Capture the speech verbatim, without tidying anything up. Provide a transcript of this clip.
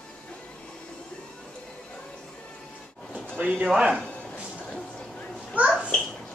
What are you doing? Books.